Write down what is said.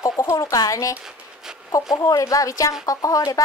ここ掘るからね。ここ掘れバビちゃん、ここ掘れバ。